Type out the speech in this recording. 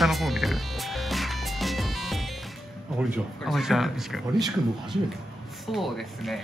下の方見てる。あ、こんにちは。あ、こんにちは、西君。あ、西君も初めて。そうですね。